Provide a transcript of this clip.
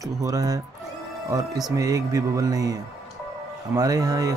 हो रहा है और इसमें एक भी बबल नहीं है। हमारे यहाँ ये।